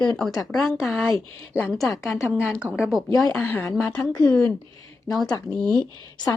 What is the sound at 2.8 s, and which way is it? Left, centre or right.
Speech, centre.